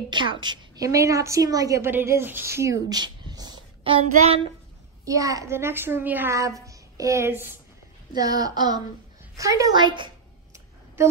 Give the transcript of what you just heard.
Couch. It may not seem like it, but it is huge. And then, yeah, the next room you have is the kind of like the